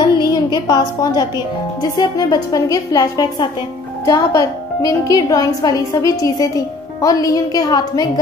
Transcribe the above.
लीहुन के पास पहुंच जाती है, जिसे अपने बचपन के फ्लैशबैक्स आते हैं, जहां पर मिन की ड्राइंग्स वाली सभी चीजें थी और लीहुन के हाथ में।